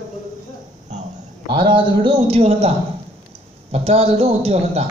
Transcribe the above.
ஆறாவது வீடும் உத்தியோகம்தான், 10வது வீடும் உத்தியோகம்தான்.